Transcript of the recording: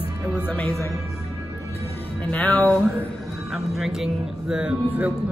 It was amazing. And now I'm drinking the